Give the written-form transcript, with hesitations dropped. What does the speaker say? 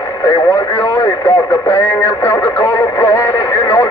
Hey, 108, Dr. Payne in Pensacola, Florida, you know.